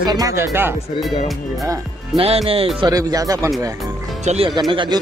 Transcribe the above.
शर्मा गए का? शरीर गर्म हो गया। नहीं नहीं, शरीर ज्यादा बन रहे हैं। चलिए गन्ने का जूस।